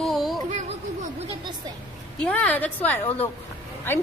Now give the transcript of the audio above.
Come here, look, look, look, look at this thing. Yeah, that's why. Oh, look. I'm